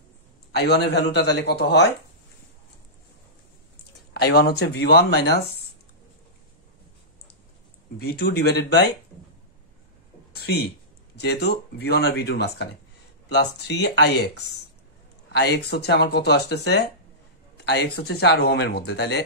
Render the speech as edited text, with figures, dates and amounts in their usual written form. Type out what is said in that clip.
I ওয়ানের ভ্যালুটা তাহলে কত হয়? I one হচ্ছে V1 minus V2 divided by 3, যেহেতু ভি ওয়ান আর ভি টুর মাঝখানে, plus 3 IX। IX হচ্ছে আমার কত আসতেছে? I x হচ্ছে 4 ওহমের মধ্যে, তাহলে।